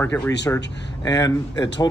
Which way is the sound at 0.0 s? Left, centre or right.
Centre.